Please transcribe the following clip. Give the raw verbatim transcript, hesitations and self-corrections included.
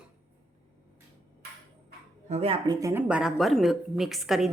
હવે આપણે તેને બરાબર મિક્સ કરી.